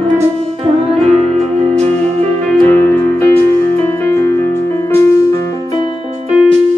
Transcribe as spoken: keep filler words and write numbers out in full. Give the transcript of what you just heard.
(no speech)